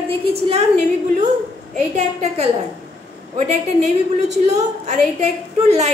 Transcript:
দেখিয়েছিলাম navy blue, এইটা একটা কালার, ওইটা একটা নেভি ব্লু ছিল, আর এইটা একটু লাইট।